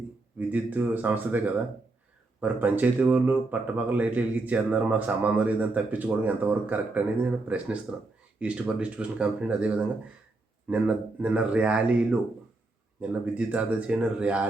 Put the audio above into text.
విద్యుత్ సంస్థదే కదా. మరి పంచాయతీ వాళ్ళు పట్టపగలు లైట్లు వెలిగించేస్తున్నారు, మాకు సంబంధం లేదని తప్పించుకోవడం ఎంతవరకు కరెక్ట్ అనేది నేను ప్రశ్నిస్తున్నాను. East power distribution company అదేవిధంగా నిన్న ర్యాలీలో, నిన్న విద్యుత్ ఆదా చేయని ర్యాలీ.